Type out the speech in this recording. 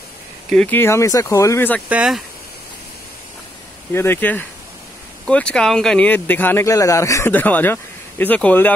क्योंकि हम इसे खोल भी सकते हैं। ये देखिए, कुछ काम का नहीं है, दिखाने के लिए लगा रखा है दरवाज़ा। इसे खोल दे।